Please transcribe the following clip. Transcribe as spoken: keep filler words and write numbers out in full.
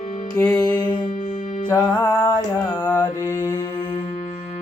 কে চায়া রে।